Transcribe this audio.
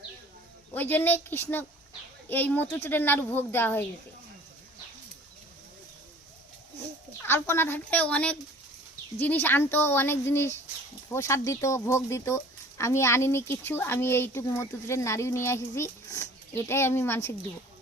ওই জন্যে কৃষ্ণ এই মতিচুরের নাড়ু ভোগ দেওয়া হয়ে গেছে। আলপনা থাকলে অনেক জিনিস আনতো, অনেক জিনিস প্রসাদ দিত, ভোগ দিত। আমি আনিনি কিচ্ছু, আমি এইটুকু মতিচুরের নাড়ু নিয়ে এসেছি, এটাই আমি মানসিক দেবো।